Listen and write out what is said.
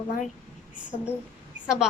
Sabah.